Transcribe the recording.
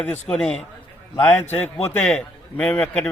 తీసుకొని న్యాయం చేయకపోతే మేము ఎక్కడి.